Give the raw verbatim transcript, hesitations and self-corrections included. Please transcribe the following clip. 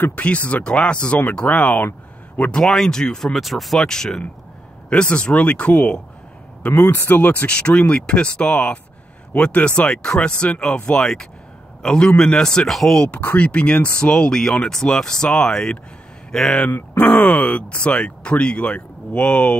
Pieces of glasses on the ground would blind you from its reflection. This is really cool. The moon still looks extremely pissed off with this like crescent of like a luminescent hope creeping in slowly on its left side. And it's like pretty like, whoa.